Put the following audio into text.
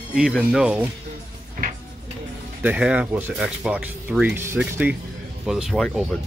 Even though they have was the Xbox 360, but it's right over